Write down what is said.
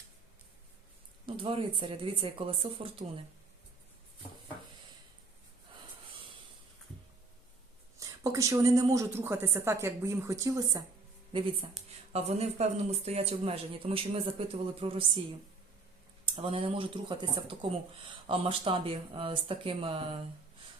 Ну, два рицаря, дивіться, як колесо фортуни. Поки що вони не можуть рухатися так, як би їм хотілося. Дивіться, а вони в певному стоять обмежені, тому що ми запитували про Росію. Вони не можуть рухатися в такому масштабі з таким.